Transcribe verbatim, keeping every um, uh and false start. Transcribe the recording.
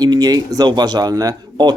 I mniej zauważalne oczy.